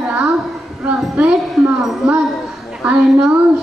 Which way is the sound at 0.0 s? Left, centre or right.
Centre.